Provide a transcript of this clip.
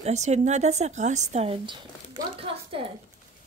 I said, no, that's a custard. What custard?